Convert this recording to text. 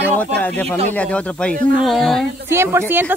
De familia de otro país. No, 100%